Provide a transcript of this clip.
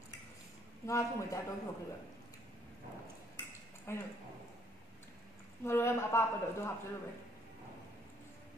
ꯉꯥ ꯊꯣꯡꯕꯩ ꯇꯥꯏꯞ ꯇꯧꯊꯣꯛꯈ꯭ꯔꯤꯕ꯫ ꯑꯩꯅ ꯃꯔꯣꯏ ꯑꯃ ꯑꯄꯥꯛꯄꯗꯣ ꯑꯗꯨ ꯍꯥꯞꯆꯤꯜꯂꯨꯕꯩ꯫